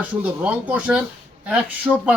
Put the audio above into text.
সুন্দর রং কষের 100।